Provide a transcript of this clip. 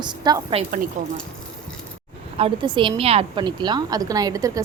ரோஸ்ட்டாக fry பண்ணிக்கோங்க. அடுத்து சேமியா ஆட் பண்ணிக்கலாம். அதுக்கு நான் எடுத்திருக்க.